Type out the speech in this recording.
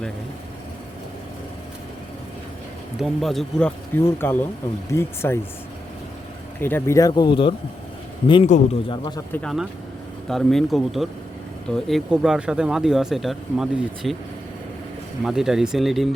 দেখাই। দমবাজু পুরো পিওর কালো এবং বিগ সাইজ। এটা বিডার কবুতর, মেন কবুতর, যার বাসার থেকে আনা তার মেন কবুতর। তো এই কোবরার সাথে মাদিও আছে, এটার মাদি দিচ্ছি। মাদিটা রিসেন্টলি ডিম।